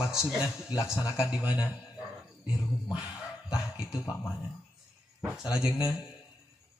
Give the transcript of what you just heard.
Sunnah dilaksanakan di mana? Di rumah. Tah gitu, Pak, mana. Salajengna.